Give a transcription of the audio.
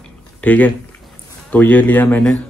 ठीक है। तो ये लिया मैंने।